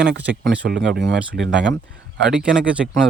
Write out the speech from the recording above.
எனக்கு செக் பண்ணி சொல்லுங்கள் அப்படிங்கிற மாதிரி சொல்லியிருந்தாங்க. அடிக்கணக்கு செக் பண்ண.